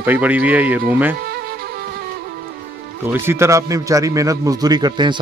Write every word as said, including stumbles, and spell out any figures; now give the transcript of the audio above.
पड़ी पड़ी हुई है, ये रूम है। तो इसी तरह अपनी बेचारी मेहनत मजदूरी करते हैं।